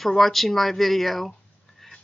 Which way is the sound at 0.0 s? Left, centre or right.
Centre.